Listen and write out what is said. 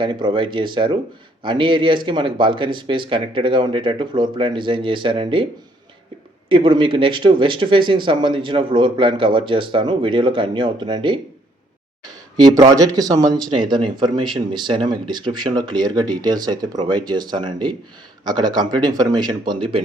కానీ ప్రొవైడ్ చేశారు. అన్ని ఏరియాస్కి మనకి బాల్కనీ స్పేస్ కనెక్టెడ్గా ఉండేటట్టు floor plan design చేశారండి. ఇప్పుడు మీకు next west facing సంబంధించిన floor plan cover చేస్తాను. వీడియోలో కంటిన్యూ అవుతుందండి. ఈ ప్రాజెక్ట్కి సంబంధించిన ఏదైనా ఇన్ఫర్మేషన్ మిస్ అయినా మీకు డిస్క్రిప్షన్లో క్లియర్గా డీటెయిల్స్ అయితే ప్రొవైడ్ చేస్తానండి. అక్కడ కంప్లీట్ ఇన్ఫర్మేషన్ పొంది.